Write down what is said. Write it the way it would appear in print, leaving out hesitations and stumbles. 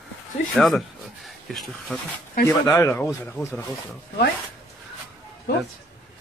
Ja, da. Hier Stück. Warte. Geh mal da wieder raus, wieder raus, wieder raus, wieder raus. Rein? Jetzt.